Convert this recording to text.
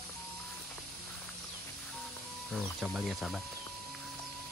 Tuh, coba lihat sahabat.